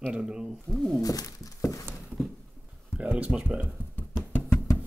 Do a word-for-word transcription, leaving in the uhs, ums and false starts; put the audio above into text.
I don't know. Ooh. Yeah, that looks much better.